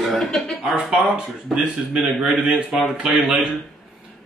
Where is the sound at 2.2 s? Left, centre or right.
Centre.